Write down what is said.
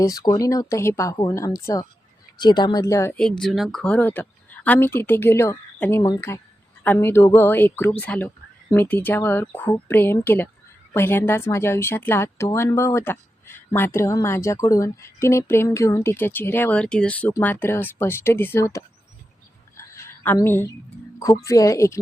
कोणी नव्हतं हे पाहून आमचं शेतामधलं एक जुनं घर होतं. आम्ही तिथे गेलो आणि मग काय, आम्ही दोघं एकरूप झालो. मी तिच्यावर खूप प्रेम केलं. पहिल्यांदाच माझ्या आयुष्यातला तो अनुभव होता. मात्र माझ्याकडून तिने प्रेम घेऊन तिच्या चेहऱ्यावर तिचं सुख मात्र स्पष्ट दिसत होतं. आम्ही खूप वेळ.